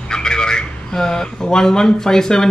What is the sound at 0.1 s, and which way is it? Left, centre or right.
A man's voice, centre.